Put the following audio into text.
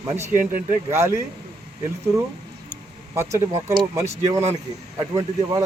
మనిషికి ఏంటంటే గాలి, వెలుతురు, పచ్చటి మొక్కలు మనిషి జీవనానికి. అటువంటిది ఇవాళ.